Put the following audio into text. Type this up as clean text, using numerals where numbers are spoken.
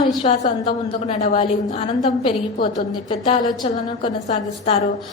విశ్వాసంతో ముందుకు నడవాలి. ఆనందం పెరిగిపోతుంది. పెద్ద ఆలోచనలను కొనసాగిస్తారు.